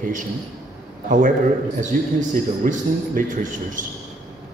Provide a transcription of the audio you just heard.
However, as you can see the recent literatures,